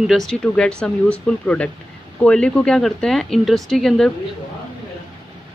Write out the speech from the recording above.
Industry to get some useful product. कोयले को क्या करते हैं, इंडस्ट्री के अंदर।